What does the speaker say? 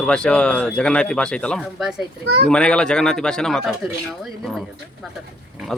ಭಾಷೆ ಜಗನ್ನಾಥಿ ಭಾಷೆ ಐತಲ್ಲ? ಭಾಷೆ ಐತ್ರಿ. ನಿಮ್ಮ ಮನೆಗೆಲ್ಲ ಜಗನ್ನಾಥಿ ಭಾಷೆನ ಮಾತಾಡ್ತಾರೆ? ಮಾತಾಡ್ತೀವಿ ನಾವು, ಇಲ್ಲಿ ಮಾತಾಡ್ತೀವಿ.